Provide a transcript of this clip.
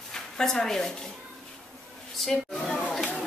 Faccio la vedere. Sì.